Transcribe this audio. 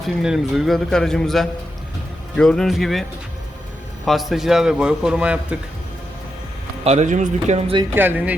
Filmlerimizi uyguladık aracımıza. Gördüğünüz gibi pastacılığa ve boya koruma yaptık. Aracımız dükkanımıza ilk geldiğinde